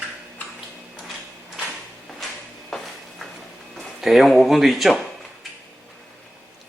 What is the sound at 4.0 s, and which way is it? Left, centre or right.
Speech, centre.